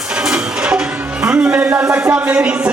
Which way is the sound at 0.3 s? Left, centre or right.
Centre.